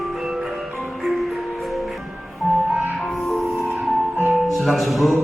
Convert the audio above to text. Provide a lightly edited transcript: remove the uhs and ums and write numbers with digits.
신랑 신부.